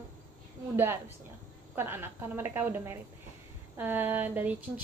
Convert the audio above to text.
muda harusnya, bukan anak karena mereka udah married. Dari.